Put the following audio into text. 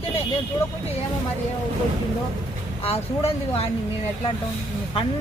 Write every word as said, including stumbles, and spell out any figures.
మేము చూడకుంటే ఏమో మరి ఏమో వచ్చిందో ఆ చూడండి వాడిని మేము ఎట్లా అంటాం.